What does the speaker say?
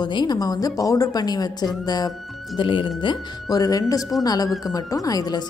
நம்ம வந்து பவுடர் பண்ணி வச்சுருந்த இதில் இருந்து ஒரு 2 ஸ்பூன் அளவுக்கு மட்டும் நான் இதில்.